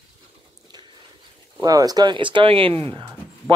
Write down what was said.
Well, it's going in.